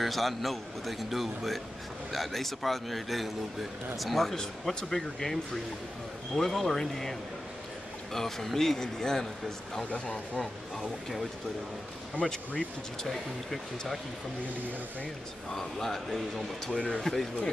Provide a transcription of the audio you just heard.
So I know what they can do, but they surprise me every day a little bit. Marcus, what's a bigger game for you, Louisville or Indiana? For me, Indiana, because that's where I'm from. I can't wait to play that game. How much grief did you take when you picked Kentucky from the Indiana fans? A lot. They was on my Twitter, Facebook.